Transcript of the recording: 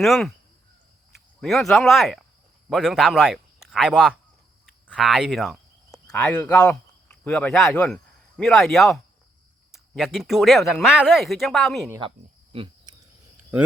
หนึ่ง มีเงิน200บ่ถึง300ขายบ่ ขายพี่น้อง ขายคือเก่าเพื่อประชาชน มี100เดียว อยากกินจุเดียวสั่นมาเลย คือจังบ้าวมีนี่ครับ